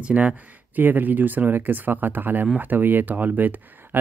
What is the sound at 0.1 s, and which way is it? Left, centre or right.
Speech, centre.